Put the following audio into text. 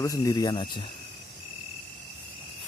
Sendirian aja.